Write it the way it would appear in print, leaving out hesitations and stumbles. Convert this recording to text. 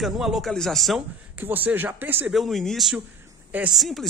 Numa localização que você já percebeu no início, é simplesmente